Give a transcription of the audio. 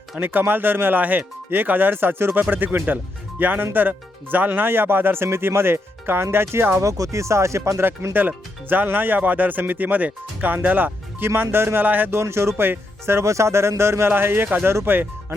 आणि कमाल दर मिळाला आहे 1700 रुपये प्रति क्विंटल. यानंतर जालना या बाजार समितीमध्ये कांद्याची आवक होती 615 क्विंटल. जालना या बाजार समितीमध्ये कांद्याला किमान दर मिळाला आहे 200 रुपये, सर्वसाधारण दर मिळाला आहे 1000 रुपये. आणि